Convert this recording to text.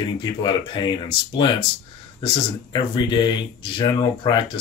Getting people out of pain and splints. This is an everyday general practice.